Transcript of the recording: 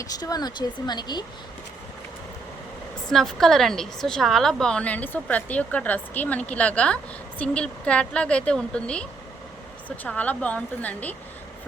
Next one వచ్చేసి మనకి snuff colour అండి. సో చాలా బాగున్నాయండి. సో ప్రతి ఒక్క డ్రెస్కి మనకి ఇలాగా సింగిల్ క్యాట్లాగ్ అయితే ఉంటుంది. సో చాలా బాగుంటుందండి.